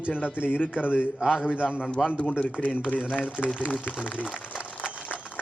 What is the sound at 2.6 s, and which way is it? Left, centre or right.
Speech, centre.